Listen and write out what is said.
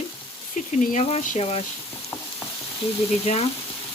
Sütünü yavaş yavaş yedireceğim.